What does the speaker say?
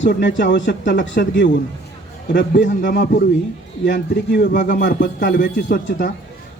सोडण्याची आवश्यकता लक्षात घेऊन रब्बी हंगामापूर्वी यांत्रिकी विभागामार्फत कालव्याची स्वच्छता.